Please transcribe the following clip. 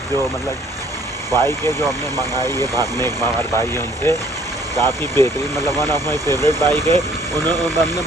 जो मतलब बाइक है जो हमने मंगाई है, हमने एक हमारे भाई है उनसे, काफ़ी बेहतरीन, मतलब one of my favourite bike है। उन्होंने हमने।